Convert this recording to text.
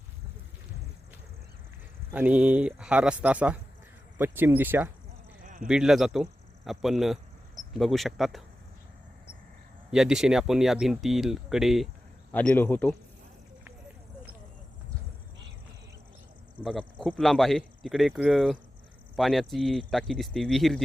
आणि हा रस्ता असा पश्चिम दिशा बीडला जातो, आपण बघू शकतात. या दिशेने आपण या भिंतीकडे आलेलो होतो. बघा, खूप लांब आहे. तिकडे एक पाण्याची टाकी दिसते, विहीर.